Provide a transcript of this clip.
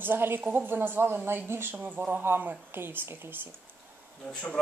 Взагалі, кого б ви назвали найбільшими ворогами київських лісів? Ну, якщо